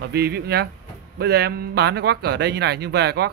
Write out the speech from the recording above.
Bởi vì ví dụ nhá, bây giờ em bán cho các bác ở đây như này, nhưng về các bác.